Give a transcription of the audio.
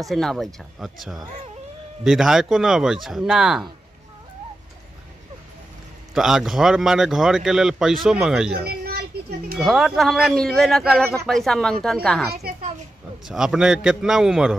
से न अबै छथि। अच्छा, विधायको न अबै छथि? ना। तऽ आ घर माने घर के लेल पैसो मंगैया? घर तऽ हमरा मिलबे न कल, तऽ पैसा मंगतन कहाँ से? अच्छा, अपने कितना उम्र?